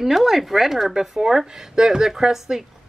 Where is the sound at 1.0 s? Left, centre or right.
Centre.